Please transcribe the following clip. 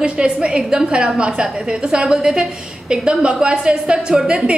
कुछ टेस्ट में एकदम खराब मार्क्स आते थे, तो सर बोलते थे एकदम बकवास टेस्ट तक छोड़ दे।